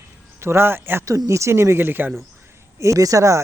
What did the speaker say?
তোরা এত নিচে নেমে গেলি কেন? এই বেচারা।